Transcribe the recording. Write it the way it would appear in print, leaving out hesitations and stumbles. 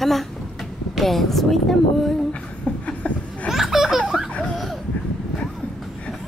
Come on. Dance with the moon.